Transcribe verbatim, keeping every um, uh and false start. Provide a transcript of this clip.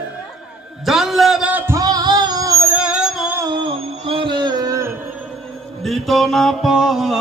জানলে ব্যথা এমন করে দিত না।